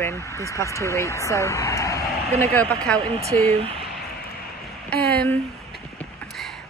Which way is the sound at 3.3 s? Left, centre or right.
Right.